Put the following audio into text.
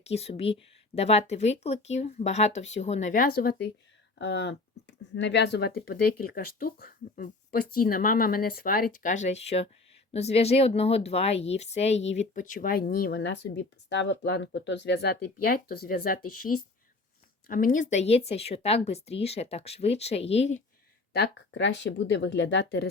Собі давати викликів, багато всього нав'язувати, нав'язувати по декілька штук. Постійно мама мене сварить, каже, що ну зв'яжи одного-два, і все, її відпочивай. Ні, вона собі ставить планку то зв'язати 5, то зв'язати 6. А мені здається, що так швидше, так швидше і так краще буде виглядати.